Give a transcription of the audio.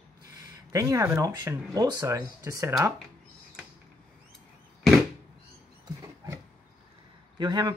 Then you have an option also to set up your hammer.